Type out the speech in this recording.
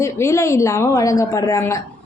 விலை இல்லாமல் வழங்கப்படுறாங்க.